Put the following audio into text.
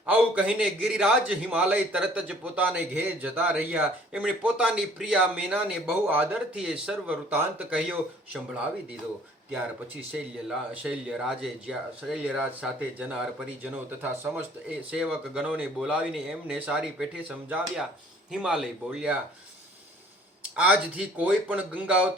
આવું કહીને ગિરિરાજ હિમાલય તરત જ પોતાને ઘેર જતા રહ્યા. એમણે પોતાની પ્રિયા મેનાને બહુ આદરથી એ સર્વ વૃત્તાંત કહ્યો, સંભળાવી દીધો. ત્યાર પછી શૈલ્યરાજ સાથે જનાર પરિજનો તથા સમસ્ત એ સેવક ગણોને બોલાવીને એમને સારી પેઠે સમજાવ્યા. હિમાલય બોલ્યા, આજથી કોઈ પણ ગંગા.